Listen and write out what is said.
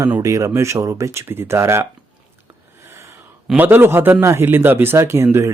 ನೋಡಿ ರಮೇಶ್ ಅವರು ಬೆಚ್ಚಿ ಬಿದ್ದಿದ್ದಾರೆ. ಮೊದಲು ಅದನ್ನ ಇಲ್ಲಿಂದ ಬಿಸಾಕಿ ಎಂದು.